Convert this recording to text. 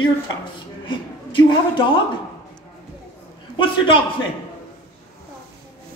Ear tucks. Do you have a dog? What's your dog's name?